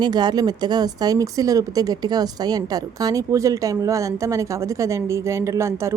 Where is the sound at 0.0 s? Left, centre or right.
Centre.